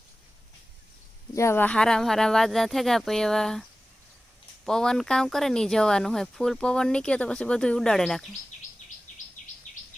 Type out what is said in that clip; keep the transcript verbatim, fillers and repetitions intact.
જવા હારા હારા વાદળા થઈ ગયા, પછી એવા પવન કામ કરે ને ઈ જવાનું હોય. ફૂલ પવન નીકળ્યો તો પછી બધું ઉડાડે નાખે.